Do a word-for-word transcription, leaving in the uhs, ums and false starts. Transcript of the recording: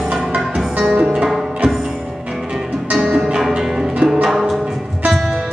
(no speech)